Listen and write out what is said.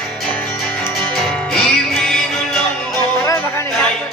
Ibinulong mo. Tara, baka.